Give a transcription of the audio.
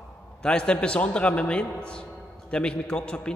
Da ist ein besonderer Moment, der mich mit Gott verbindet.